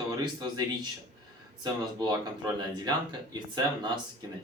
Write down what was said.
Товариство Заріччя. Це в нас була контрольна ділянка, і це в нас кінець.